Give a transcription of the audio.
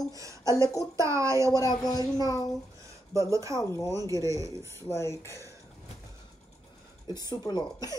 A little thigh or whatever, you know. But look how long it is. Like, it's super long.